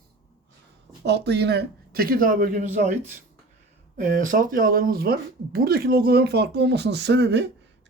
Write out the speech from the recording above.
Altta yine Tekirdağ bölgemize ait salt yağlarımız var. Buradaki logoların farklı olmasının sebebi